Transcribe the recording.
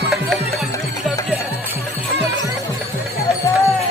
அப்படியே.